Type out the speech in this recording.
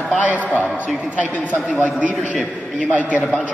Bias problem. So you can type in something like leadership and you might get a bunch